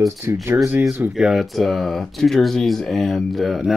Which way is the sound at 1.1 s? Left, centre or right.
Centre.